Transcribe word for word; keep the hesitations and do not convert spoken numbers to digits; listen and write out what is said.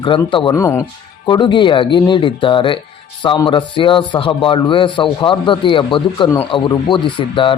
ಗ್ರಂಥವನ್ನು ಕೊಡುಗೆಯಾಗಿ ನೀಡಿದ್ದಾರೆ. ಸಾಮರಸ್ಯ, ಸಹಬಾಳ್ವೆ, ಸೌಹಾರ್ದತೆಯ ಬದುಕನ್ನು ಅವರು ಬೋಧಿಸಿದ್ದಾರೆ.